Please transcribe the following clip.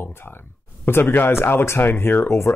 Time. What's up, you guys? Alex Heyne here over